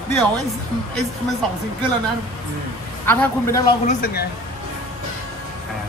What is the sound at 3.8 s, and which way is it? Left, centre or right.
Speech, left.